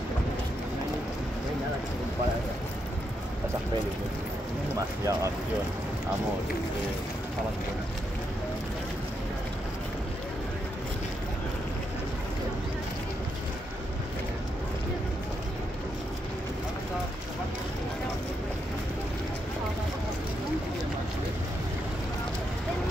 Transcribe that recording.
No hay nada que se compare a esas pelis, ¿eh? Tienen demasiada acción, amor, palas buenas.